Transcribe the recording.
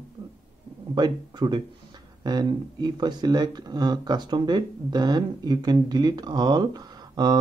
by today. And if I select custom date, then you can delete all.